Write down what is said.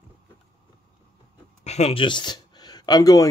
I'm going